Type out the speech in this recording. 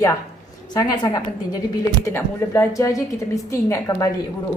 Sangat-sangat penting. Jadi bila kita nak mula belajar je, kita mesti ingatkan balik huruf.